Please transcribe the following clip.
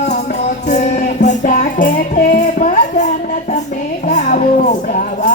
છે. બધા કે છે ભજન તમે ગાવો ગાવા.